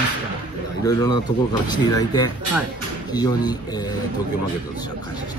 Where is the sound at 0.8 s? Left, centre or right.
Centre.